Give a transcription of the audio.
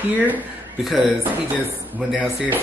Here because he just went downstairs.